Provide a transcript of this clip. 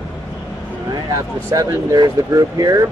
All right, after 7, there's the group here.